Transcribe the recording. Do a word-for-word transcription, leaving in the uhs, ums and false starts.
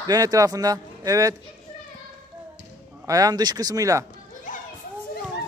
Dön etrafında. Evet. Ayağın dış kısmıyla.